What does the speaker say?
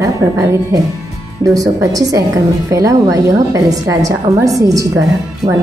प्रभावित है। 225 एकड़ में फैला हुआ यह पैलेस राजा अमर सिंह जी द्वारा।